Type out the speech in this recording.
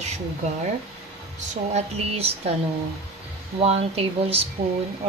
Sugar. So, at least, 1 tablespoon.